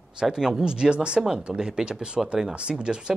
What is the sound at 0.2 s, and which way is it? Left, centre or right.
Speech, right.